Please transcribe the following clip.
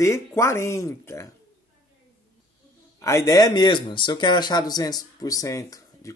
40. A ideia é a mesma. Se eu quero achar 200% de